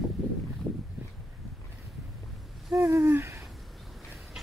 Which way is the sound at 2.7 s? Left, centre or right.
Right.